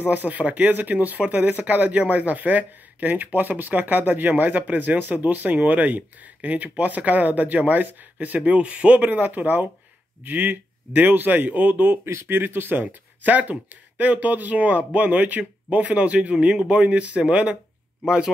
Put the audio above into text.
Nossas fraquezas, que nos fortaleça cada dia mais na fé, que a gente possa buscar cada dia mais a presença do Senhor aí, que a gente possa cada dia mais receber o sobrenatural de Deus aí, ou do Espírito Santo, certo? Tenham todos uma boa noite, bom finalzinho de domingo, bom início de semana. Mais uma.